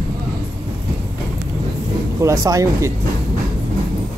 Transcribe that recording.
过来啥用的？